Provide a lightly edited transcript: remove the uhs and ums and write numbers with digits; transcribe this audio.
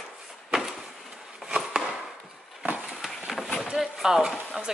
What did I, oh, I was like,